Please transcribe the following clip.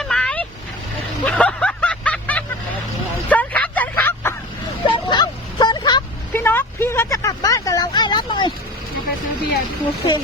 ไหม เชิญครับ เชิญครับ เชิญครับ เชิญครับ พี่นก พี่ก็จะกลับบ้านกับเรา อ้ายรับหน่อย ไปซื้อเบียร์ โอเค